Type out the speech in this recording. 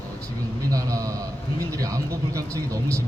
지금 우리나라 국민들의 안보 불감증이 너무